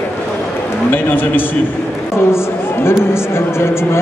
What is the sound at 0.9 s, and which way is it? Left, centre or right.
A man's voice, left.